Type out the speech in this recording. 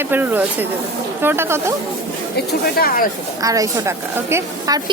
টাইপেরও রয়েছে। ছোটটা কত? এই ছোটটা 250 টাকা। 250 টাকা, ওকে। আর।